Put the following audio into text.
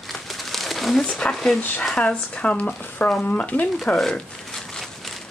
And this package has come from Mimco.